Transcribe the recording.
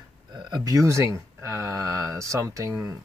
Abusing something.